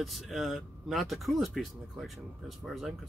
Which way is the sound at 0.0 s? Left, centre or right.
Centre.